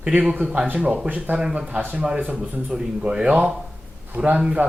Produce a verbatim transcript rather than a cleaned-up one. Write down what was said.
그리고 그 관심을 얻고 싶다는 건 다시 말해서 무슨 소리인 거예요? 불안감.